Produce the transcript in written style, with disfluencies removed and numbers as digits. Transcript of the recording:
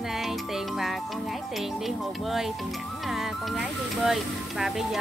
Nay Tiền và con gái Tiền đi hồ bơi, Tiền dẫn con gái đi bơi và bây giờ.